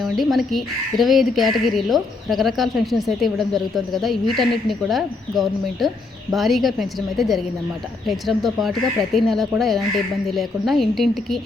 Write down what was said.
మనకి 25 కేటగిరీలో రకరకాల పెన్షన్స్ అయితే ఇవ్వడం జరుగుతుంది కదా. వీటన్నిటిని కూడా గవర్నమెంట్ భారీగా పెంచడం అయితే జరిగిందనమాట. పెంచడంతో పాటుగా ప్రతి నెల కూడా ఎలాంటి ఇబ్బంది లేకుండా ఇంటింటికి.